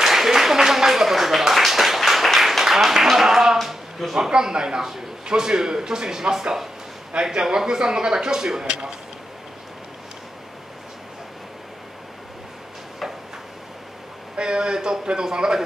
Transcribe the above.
テリトモさんが良かったという方。ああ、わかんないな。挙手にしますか。はい、じゃあ小川さんの方、挙手お願いします。ペトさんの方、挙